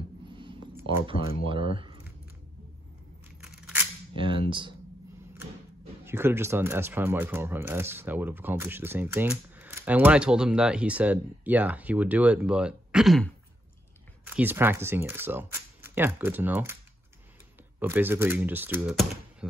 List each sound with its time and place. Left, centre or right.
0.8 s speech: right
3.3 s tearing: centre
4.2 s speech: right
6.0 s speech: centre
17.7 s speech: centre